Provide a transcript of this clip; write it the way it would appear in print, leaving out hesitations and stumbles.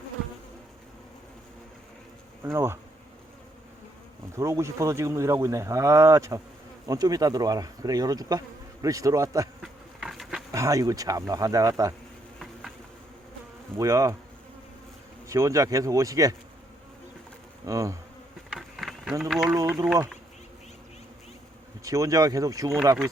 빨리 나와. 들어오고 싶어서 지금 일하고 있네. 아, 참. 넌 좀 이따 들어와라. 그래, 열어줄까? 그렇지, 들어왔다. 아, 이거 참나 환장하다. 뭐야. 지 혼자 계속 오시게. 얼른 들어와, 얼른 들어와. 지 혼자가 계속 주문하고 있어.